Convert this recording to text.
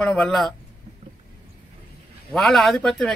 వల్ల వాళ్ళ ఆధిపత్యం.